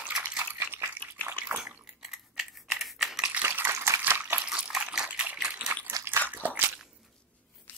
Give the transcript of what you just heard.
Tá bom.